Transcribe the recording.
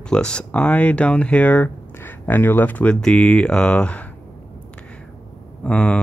Plus I down here, and you're left with the